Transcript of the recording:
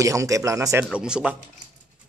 Về không kịp là nó sẽ đụng xuống bắp.